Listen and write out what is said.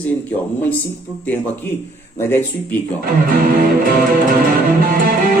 Aqui, ó, 1 em 5 por tempo aqui, na ideia de sweep pick, ó.